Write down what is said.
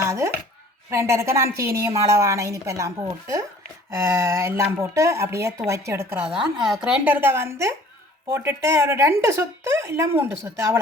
அது கிரைண்டருக்கு நான் சீனியும் அளவான இனிப்பெல்லாம் போட்டு எல்லாம் போட்டு அப்படியே துவைச்சி எடுக்கிறதான். கிரைண்டருக்கு வந்து போட்டுட்டு ஒரு 2 சுற்று இல்லை 3 சுற்று அவ்வளோ.